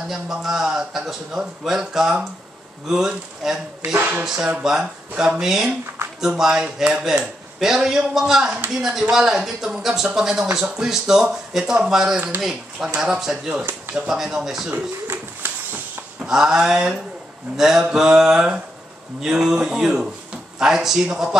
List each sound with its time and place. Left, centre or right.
0.1 s a man's voice: centre
3.9 s speech: right
4.2 s a man's voice: centre
14.7 s a sound: right
16.2 s a man's voice: centre